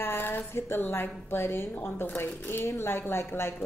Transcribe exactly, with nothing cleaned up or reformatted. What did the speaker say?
Guys, hit the like button on the way in. Like, like, like,